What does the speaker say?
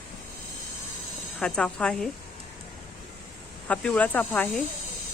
हा चाफा आहे, हा पिवळा चाफा आहे.